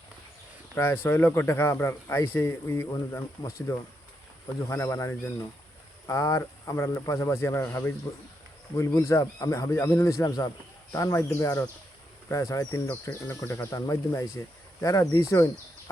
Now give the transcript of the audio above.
প্রায় 6 লক্ষ টাকা আমরা আইছে ওই অনুদান মসজিদ অজুখানা বানানোর জন্য। আর আমরা পাশাপাশি আমরা হাফিজ বুলবুল সাহেব, আমি হাফিজ আমিনুল ইসলাম সাহেব, তার মাধ্যমে আরও প্রায় 3.5 লক্ষ টাকা তার মাধ্যমে আইছে। যারা দিছেন।